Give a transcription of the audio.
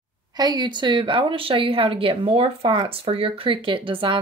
Hey YouTube, I want to show you how to get more fonts for your Cricut Design